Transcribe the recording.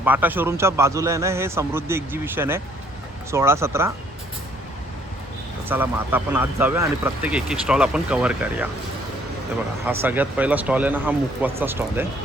Bata शोरूमच्या बाजूला आहे ना हे समृद्धी एक्झिबिशन आहे, 16-17. तर चला मग आता आपण आज जाऊया आणि प्रत्येक एक एक स्टॉल आपण कव्हर करूया. हे बघा, हा सगळ्यात पहिला स्टॉल आहे ना, हा मुखवासचा स्टॉल आहे.